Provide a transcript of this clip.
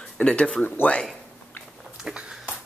In a different way.